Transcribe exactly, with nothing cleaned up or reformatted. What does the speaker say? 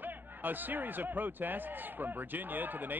A series of protests from Virginia to the nation.